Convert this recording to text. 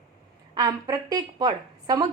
આમ પ્રત્યેક પડ સમગ્ર.